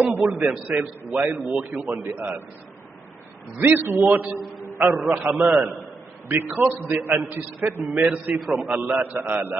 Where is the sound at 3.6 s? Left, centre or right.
Right.